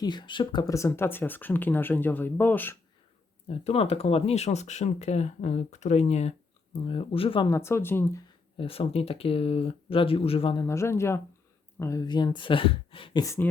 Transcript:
Szybka prezentacja skrzynki narzędziowej Bosch. Tu mam taką ładniejszą skrzynkę, której nie używam na co dzień. Są w niej takie rzadziej używane narzędzia, więc nie.